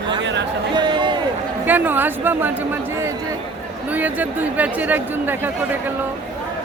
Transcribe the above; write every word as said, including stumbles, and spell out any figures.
কেন আসবা মাঝে মাঝে? এই যে দুই হাজার দুই ব্যাচের একজন দেখা করে গেল।